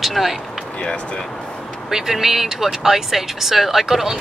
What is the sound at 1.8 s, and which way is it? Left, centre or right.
Speech, centre.